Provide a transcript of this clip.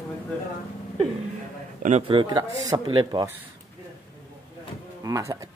Ngono, Bro, kita sepile, Bos. Masak.